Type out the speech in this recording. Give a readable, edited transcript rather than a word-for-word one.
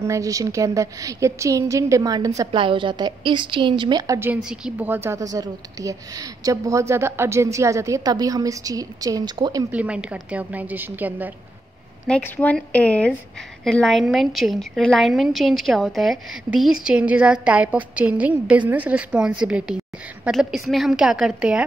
Organisation के अंदर, या change in demand and supply हो जाता है। इस चेंज में अर्जेंसी की बहुत ज़्यादा ज़रूरत होती है। जब बहुत ज़्यादा अर्जेंसी आ जाती है तभी हम इस चेंज को इम्प्लीमेंट करते हैं ऑर्गेनाइजेशन के अंदर। Next one is realignment change. Realignment change क्या होता है? These changes are type of changing business responsibilities. मतलब इसमें हम क्या करते हैं?